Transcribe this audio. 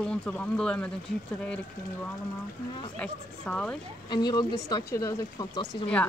Gewoon te wandelen, met een jeep te rijden, ik weet niet wat allemaal. Dat is echt zalig. En hier ook de stadje, dat is echt fantastisch om